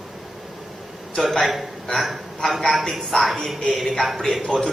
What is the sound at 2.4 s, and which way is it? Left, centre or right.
Speech, centre.